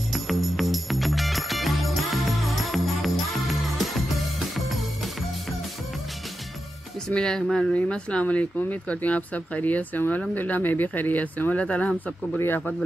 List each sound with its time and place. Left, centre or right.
0.1 s music: centre
7.2 s speech: centre
12.4 s speech: left